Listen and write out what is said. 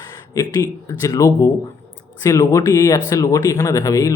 একটি যে লোগো, সেই লোগোটি, এই অ্যাপসের লোগোটি এখানে দেখাবে। এই।